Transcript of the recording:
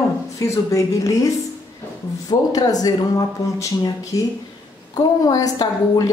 Fiz o babyliss, vou trazer uma pontinha aqui com esta agulha.